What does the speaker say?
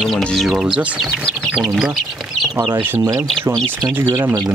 Zaman civciv alacağız. Onun da arayışındayım. Şu an ispenci göremedim.